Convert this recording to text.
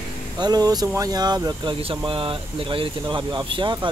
Halo semuanya, balik lagi di channel Habib Afsya.